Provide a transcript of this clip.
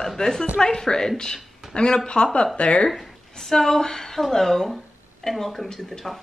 This is my fridge. I'm gonna pop up there. So, hello and welcome to the top.